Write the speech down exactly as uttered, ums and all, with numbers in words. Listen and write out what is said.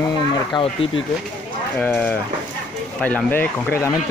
Un mercado típico eh, tailandés, concretamente.